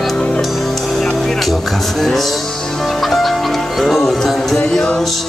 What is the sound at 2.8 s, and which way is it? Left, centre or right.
Music, centre.